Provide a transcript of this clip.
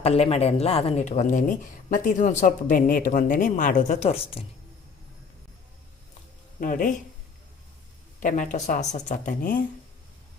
ಪಲ್ಯ ಮಾಡ್ಯಾನಲ್ಲ, ಅದನ್ನು ಇಟ್ಕೊಂಡೇನಿ. ಮತ್ತು ಇದು ಒಂದು ಸ್ವಲ್ಪ ಬೆಣ್ಣೆ ಇಟ್ಕೊಂಡೇನಿ. ಮಾಡೋದು ತೋರಿಸ್ತೇನೆ ನೋಡಿ. Tomato sauce ಹಚ್ಚತ್ತೇನೆ.